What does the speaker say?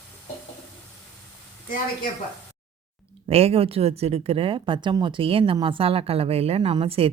தேவைக்கேற்ப. வேக வச்சு வச்சுருக்கிற பச்சை மொச்சையை இந்த மசாலா கலவையில் நம்ம.